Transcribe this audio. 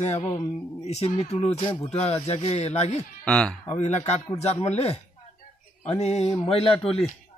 अब इसे मिटुलो चाहिँ भुटुवा ज्याके लागि। अब यिलाई काटकुट जात मनले। अनि महिला टोली।